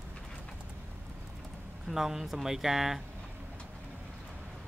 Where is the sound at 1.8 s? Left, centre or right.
Centre.